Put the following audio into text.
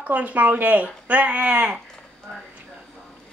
Popcorn smoothie.